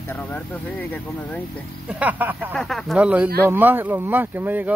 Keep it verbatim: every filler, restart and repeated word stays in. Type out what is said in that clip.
Roberto sí, que come veinte. No, lo, lo más, lo más que me ha llegado.